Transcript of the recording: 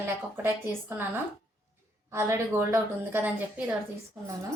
లేక ఒక్కటే తీసుకున్నాను. ఆల్రెడీ గోల్డ్ ఒకటి ఉంది కదని చెప్పి ఇది ఒకటి తీసుకున్నాను.